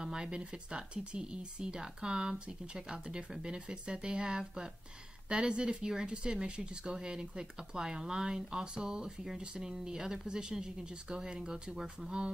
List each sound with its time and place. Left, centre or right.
0.0 s speech: centre